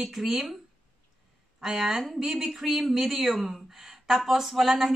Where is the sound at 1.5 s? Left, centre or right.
Centre.